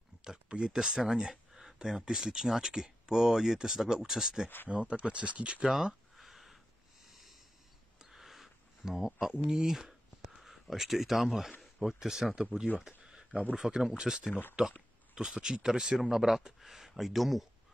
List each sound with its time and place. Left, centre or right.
0.5 s speech: centre
4.6 s speech: right
6.1 s a sound: centre
9.7 s speech: centre
12.5 s speech: left
12.8 s a sound: centre
13.6 s speech: centre
14.6 s speech: right; by 17.5 s centre